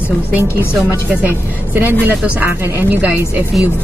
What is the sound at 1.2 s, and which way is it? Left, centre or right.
Speech, right.